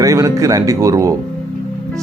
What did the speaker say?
இறைவனுக்கு நன்றி கூறுவோம்.